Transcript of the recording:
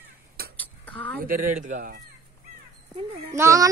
எடுத்துக்கா. நாங்க.